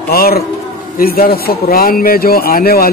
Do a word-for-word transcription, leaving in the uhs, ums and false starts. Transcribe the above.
और इस दर्स कुरान में जो आने वाले।